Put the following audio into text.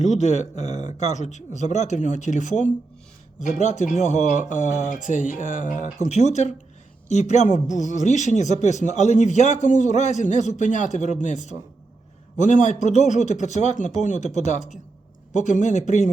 Люди кажуть, забрати в нього телефон, забрати в нього цей комп'ютер, і прямо в рішенні записано, але ні в якому разі не зупиняти виробництво. Вони мають продовжувати працювати, наповнювати податки, поки ми не приймемо.